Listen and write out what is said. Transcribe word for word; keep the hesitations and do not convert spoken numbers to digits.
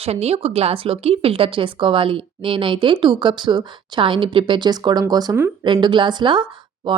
ఒక గ్లాస్లోకి ఫిల్టర్ చేసుకోవాలి. నేనైతే టూ కప్స్ చాయ్ని ప్రిపేర్ చేసుకోవడం కోసం రెండు గ్లాసుల.